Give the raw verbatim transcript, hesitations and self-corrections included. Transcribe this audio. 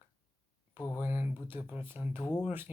Повинен бути процент двоєчник.